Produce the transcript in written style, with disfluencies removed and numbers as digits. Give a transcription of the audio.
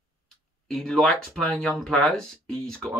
He likes playing young players. He's got